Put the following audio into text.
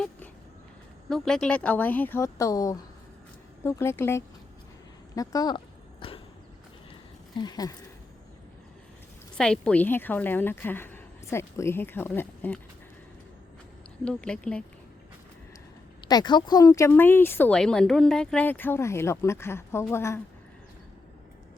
ๆ ลูกเล็ก ๆ เอาไว้ให้เขาโต ลูกเล็ก ๆ แล้วก็ ใส่ปุ๋ยให้เขาแล้วนะคะ ใส่ปุ๋ยให้เขาแล้วเนี่ย ลูกเล็ก ๆ แต่เขาคงจะไม่สวยเหมือนรุ่นแรก ๆ เท่าไหร่หรอกนะคะ เพราะว่า